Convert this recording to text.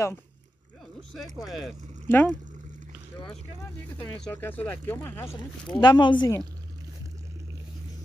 Eu não sei qual é essa. Não? Eu acho que é nanica também, só que essa daqui é uma raça muito boa. Dá a mãozinha.